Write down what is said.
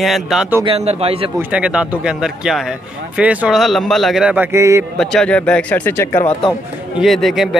हैं। दांतों के अंदर भाई से पूछते हैं कि दांतों के अंदर क्या है। फेस थोड़ा सा लंबा लग रहा है, बाकी बच्चा जो है बैक साइड से चेक करवाता हूँ। ये देखें।